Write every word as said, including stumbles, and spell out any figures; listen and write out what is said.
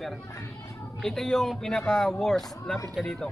Ito yung pinaka-worst. Lapit ka dito.